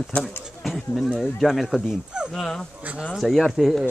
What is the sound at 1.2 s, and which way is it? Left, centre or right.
Speech, centre.